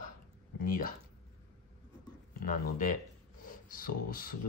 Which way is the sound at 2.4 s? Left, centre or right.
Left.